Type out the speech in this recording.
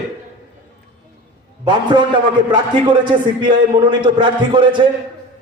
বামফ্রন্ট আমাকে প্রার্থী করেছে, সিপিআই মনোনীত প্রার্থী করেছে।